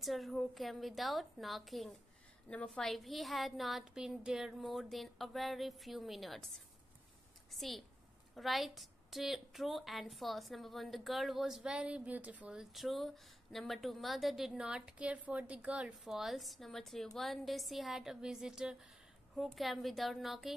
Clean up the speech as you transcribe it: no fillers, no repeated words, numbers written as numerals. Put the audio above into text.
Who came without knocking. Number 5. He had not been there more than a very few minutes. C. Write true and false. Number 1. The girl was very beautiful. True. Number 2. Mother did not care for the girl. False. Number 3. One day she had a visitor who came without knocking.